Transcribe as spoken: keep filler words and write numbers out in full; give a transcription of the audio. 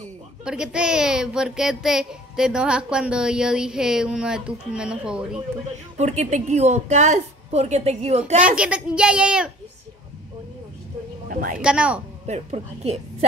¿Por qué te, por qué te, te enojas cuando yo dije uno de tus menos favoritos? Porque te equivocas, porque te equivocas. Ya, ya, ya. Ganado. Pero, ¿por qué? O sea,